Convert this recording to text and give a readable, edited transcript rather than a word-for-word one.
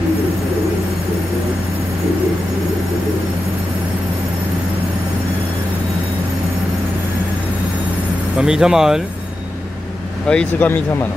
关闭车门，21次关闭车门了。